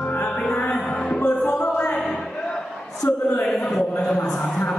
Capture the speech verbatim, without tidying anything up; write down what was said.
อ่าเป็นไงเปิดฟอร์มรอบแรก สุดไปเลยนะครับผมและจังหวะสามชาติ